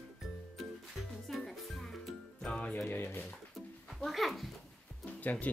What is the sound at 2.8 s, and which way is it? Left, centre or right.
Speech, left.